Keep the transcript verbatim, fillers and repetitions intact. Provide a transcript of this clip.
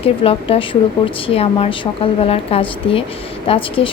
আজকের ব্লগটা শুরু করছি আমার সকালবেলার কাজ দিয়ে। তো আজকে।